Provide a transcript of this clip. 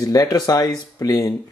Letter size plain.